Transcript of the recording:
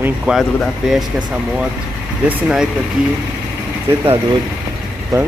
O enquadro da pesca essa moto. Desse naipe aqui. Você tá doido?